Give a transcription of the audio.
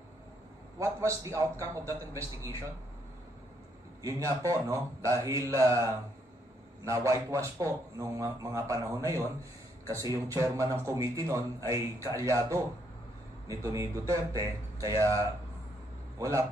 What was the outcome of that investigation? Yun nga po, no? Dahil na-whitewash po nung mga panahon na yon kasi yung chairman ng committee noon ay kaalyado nito ni Duterte, kaya wala.